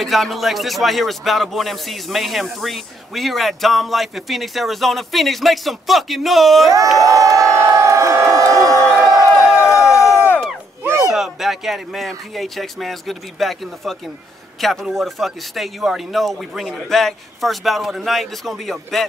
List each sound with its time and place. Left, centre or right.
0.0 s speech: centre
7.0 s crowd: right
8.9 s crowd: centre
9.6 s a sound: left
10.8 s a sound: right
11.1 s speech: centre